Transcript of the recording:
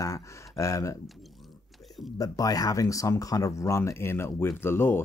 That but by having some kind of run-in with the law.